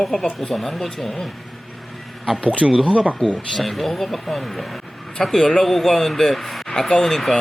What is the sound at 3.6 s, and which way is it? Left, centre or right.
Speech, centre.